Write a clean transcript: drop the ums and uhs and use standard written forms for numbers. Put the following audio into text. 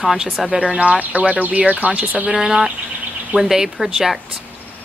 Conscious of it or not, or whether we are conscious of it or not, when they project